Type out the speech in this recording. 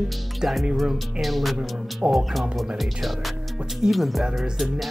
Dining room and living room all complement each other. What's even better is the